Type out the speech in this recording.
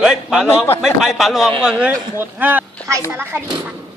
เฮ้ยป๋าลองไม่ไปป๋าลองว่าเฮ้ยหมดห้า ถ่ายสารคดีสัตว์